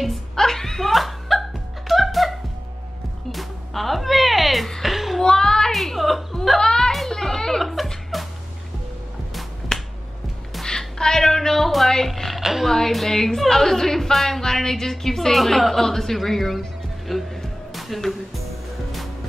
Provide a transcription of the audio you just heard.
Obvious. Why? Why legs? I don't know why. Why legs? I was doing fine. Why don't I just keep saying like all the superheroes? Okay. Turn this way.